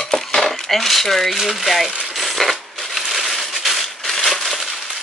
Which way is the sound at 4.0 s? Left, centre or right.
Centre.